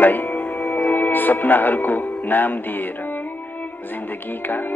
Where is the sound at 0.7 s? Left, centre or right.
Left.